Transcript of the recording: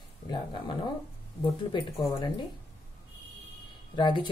ఇలాగా మనం బొట్లు పెట్టుకోవాలండి. రాగి.